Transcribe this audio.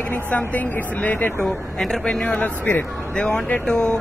Something it's related to entrepreneurial spirit. They wanted to